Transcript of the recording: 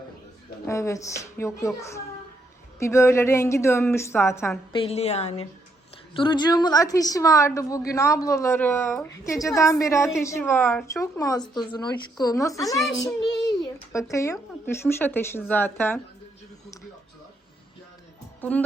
Evet, yok yok. Bir böyle rengi dönmüş zaten. Belli yani. Durucuğumun ateşi vardı bugün ablaları. Geceden beri ateşi var. Çok mu hastasın aşkım? Nasıl şimdi? Şimdi iyiyim. Bakayım. Düşmüş ateşi zaten. Bunu